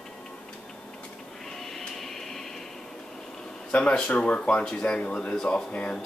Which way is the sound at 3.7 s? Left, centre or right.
Left.